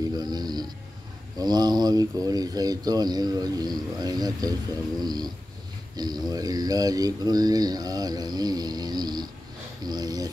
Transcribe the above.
منه وما هو بقول شيطان رجيم. فأين تذهبون؟ إن هو إلا ذكر للعالمين.